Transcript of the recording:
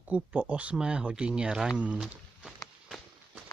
Po 8. hodině ranní.